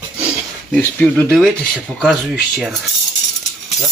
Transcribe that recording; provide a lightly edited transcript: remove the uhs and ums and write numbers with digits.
Не встиг додивитися, показую ще раз.